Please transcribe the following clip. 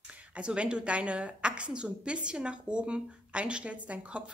Also wenn du deine Achsen so ein bisschen nach oben einstellst, dein Kopf